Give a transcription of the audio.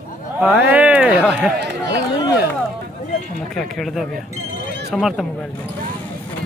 ہائے، ہائے۔ انہاں کیا کھیݙدا پیا۔ سمر تے موبائل تے۔